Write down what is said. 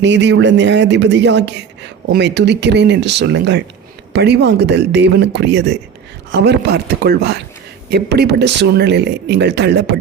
நீதியுள்ள நியாயாதிபதியாகிய உம்மை துதிக்கிறேன் என்று சொல்லுங்கள். பழிவாங்குதல் தேவனுக்குரியது, அவர் பார்த்து கொள்வார். எப்படிப்பட்ட சூழ்நிலையிலே நீங்கள் தள்ளப்பட்டு